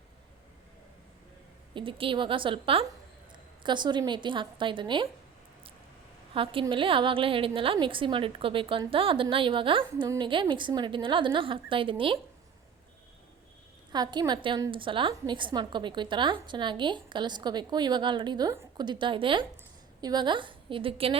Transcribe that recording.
ಇದಕ್ಕೆ ಇವಾಗ ಸ್ವಲ್ಪ ಕಸೂರಿ ಮೇಥಿ ಹಾಕ್ತಾಯಿದ್ದೀನಿ. ಹಾಕಿದ ಮೇಲೆ ಆವಾಗಲೇ ಹೇಳಿದ್ನಲ್ಲ ಮಿಕ್ಸಿ ಮಾಡಿ ಇಟ್ಕೋಬೇಕು ಅಂತ, ಅದನ್ನು ಇವಾಗ ನುಣ್ಣಗೆ ಮಿಕ್ಸಿ ಮಾಡಿಟ್ಟಿದ್ನಲ್ಲ ಅದನ್ನು ಹಾಕ್ತಾಯಿದ್ದೀನಿ. ಹಾಕಿ ಮತ್ತೆ ಒಂದು ಸಲ ಮಿಕ್ಸ್ ಮಾಡ್ಕೋಬೇಕು. ಈ ಥರ ಚೆನ್ನಾಗಿ ಕಲಿಸ್ಕೋಬೇಕು. ಇವಾಗ ಆಲ್ರೆಡಿ ಇದು ಕುದೀತಾ ಇದೆ. ಇವಾಗ ಇದಕ್ಕೇ.